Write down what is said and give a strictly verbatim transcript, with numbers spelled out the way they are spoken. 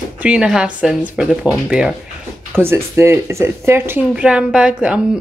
Three and a half sins for the Pom-Bear, because it's the, is it thirteen gram bag that I'm